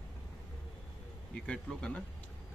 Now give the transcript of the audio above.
ये कैटलॉग है ना?